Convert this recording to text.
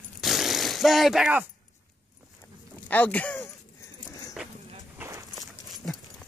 Hey, back off! I'll.